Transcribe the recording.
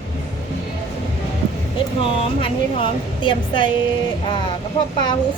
เห็ดหอม หั่นเห็ดหอม เตรียมใส่กระเพาะปลาหู